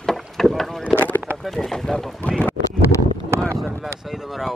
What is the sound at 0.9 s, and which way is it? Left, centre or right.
Boat, left.